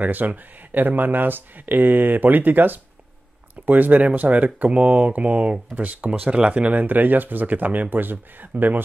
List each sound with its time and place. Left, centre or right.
0.0 s speech: right